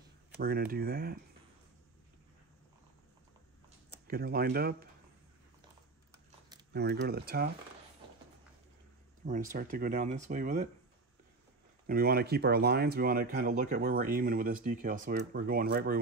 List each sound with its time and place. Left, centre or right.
0.4 s speech: right
4.1 s speech: right
6.7 s speech: right
9.2 s speech: right
11.9 s speech: right